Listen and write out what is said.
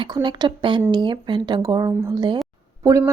এখন একটা প্যান নিয়ে প্যানটা গরম হলে পরিমাণ।